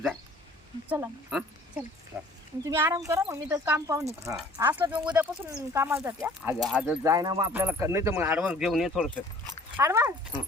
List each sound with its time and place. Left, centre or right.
0.9 s speech: centre